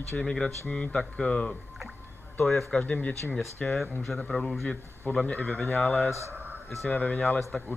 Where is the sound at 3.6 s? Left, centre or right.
Centre.